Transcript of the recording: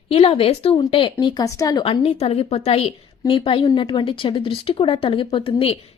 ఇలా వేస్తూ ఉంటే మీ కష్టాలు అన్నీ తొలగిపోతాయి. మీపై ఉన్నటువంటి చెడు దృష్టి కూడా తొలగిపోతుంది.